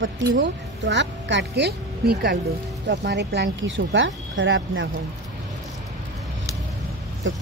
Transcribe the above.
पत्ती हो तो आप काट के निकाल दो, तो हमारे प्लांट की शोभा खराब ना हो। तो।